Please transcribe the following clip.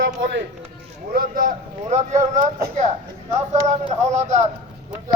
বলি মুরাদিয়া ইউনিয়ন থেকে কাউসার আমিন হাওলাদার। দুইটা।